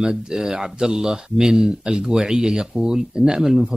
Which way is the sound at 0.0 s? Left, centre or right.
Centre.